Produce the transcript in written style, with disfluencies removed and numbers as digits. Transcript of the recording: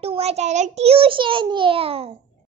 To my channel Tuition here.